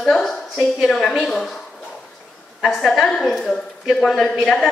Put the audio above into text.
Dos se hicieron amigos, hasta tal punto que cuando el pirata